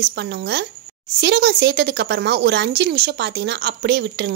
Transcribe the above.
Use பண்ணுங்க. சீரகம் சேர்த்ததுக்கு அப்புறமா ஒரு 5 நிமிஷம் பார்த்தீங்கன்னா அப்படியே விட்டுருங்க.